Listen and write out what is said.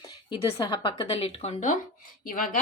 ಇದು ಸಹ ಪಕ್ಕದಲ್ಲಿ ಇಟ್ಕೊಂಡು ಇವಾಗ.